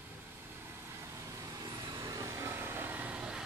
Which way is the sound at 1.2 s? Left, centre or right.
Right.